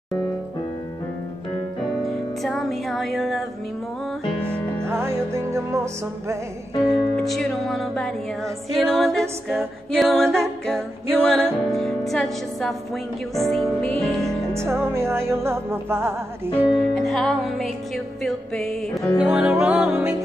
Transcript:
Tell me how you love me more. And how you think I'm awesome, babe. But you don't want nobody else. You don't want this girl, you don't want that girl. You wanna touch yourself when you see me. And tell me how you love my body. And how I make you feel, babe. You wanna roll with me.